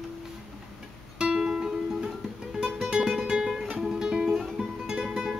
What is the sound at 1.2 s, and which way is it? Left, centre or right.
Music, centre.